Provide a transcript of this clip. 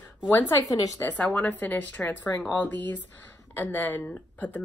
Once I finish this, I want to finish transferring all these and then put them